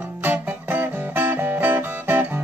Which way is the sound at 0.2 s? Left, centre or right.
Right.